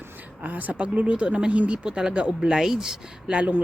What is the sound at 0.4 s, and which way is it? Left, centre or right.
Speech, right.